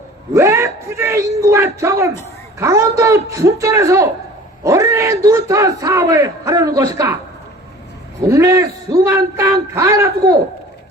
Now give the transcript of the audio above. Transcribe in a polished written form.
왜 굳이 인구가 적은 강원도 춘천에서 어린이 놀이터 사업을 하려는 것일까? 국내 수많은 땅 다 놔두고.